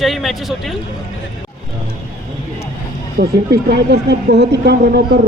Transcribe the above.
Matches होतील. तो Simpi strikers ने बहुत ही कम रनों पर।